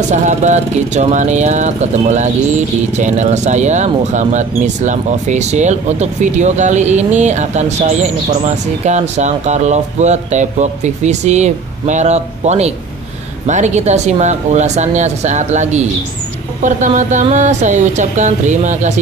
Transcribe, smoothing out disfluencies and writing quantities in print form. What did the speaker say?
Sahabat Kicaumania, ketemu lagi di channel saya Muhammad Mislam Official. Untuk video kali ini akan saya informasikan sangkar lovebird tebok PVC merek Phoenix. Mari kita simak ulasannya sesaat lagi. Pertama-tama saya ucapkan terima kasih.